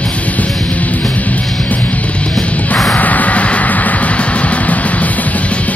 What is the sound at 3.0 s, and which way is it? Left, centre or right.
Music, left.